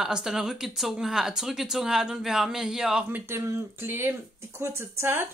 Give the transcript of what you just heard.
Aus deiner Zurückgezogenheit. Und wir haben ja hier auch mit dem Klee die kurze Zeit.